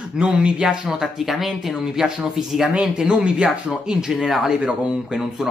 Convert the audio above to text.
Non mi piacciono tatticamente, non mi piacciono fisicamente, non mi piacciono in generale, però comunque non sono